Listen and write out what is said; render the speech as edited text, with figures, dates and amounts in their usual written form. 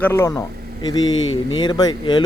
నగర్లో ఉన్నాం. ఇది నియర్ బై.